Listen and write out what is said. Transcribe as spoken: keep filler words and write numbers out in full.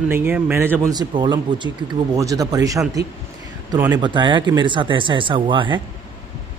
नहीं है। मैंने जब उनसे प्रॉब्लम पूछी, क्योंकि वो बहुत ज़्यादा परेशान थी, तो उन्होंने बताया कि मेरे साथ ऐसा ऐसा हुआ है।